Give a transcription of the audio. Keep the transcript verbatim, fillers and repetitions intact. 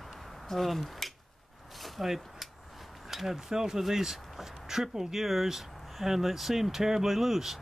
Um, I had felt of these triple gears and it seemed terribly loose.